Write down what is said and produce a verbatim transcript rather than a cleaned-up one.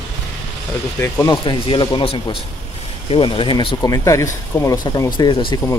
Para que ustedes conozcan, y si ya lo conocen, pues que bueno, déjenme sus comentarios, cómo lo sacan ustedes, así como